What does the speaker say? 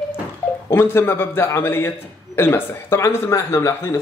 ومن ثم ببدأ عملية المسح. طبعا مثل ما إحنا ملاحظين.